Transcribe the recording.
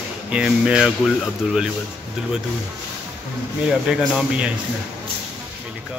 ये मेरा गुल अब्दुल वली अब्दुल वदूद, मेरे अब्बे का नाम भी है इसमें लिखा।